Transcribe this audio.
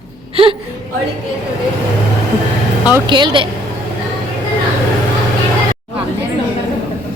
ಅವ್ ಕೇಳಿದೆ.